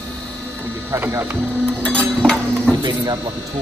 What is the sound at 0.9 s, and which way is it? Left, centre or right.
Speech, right.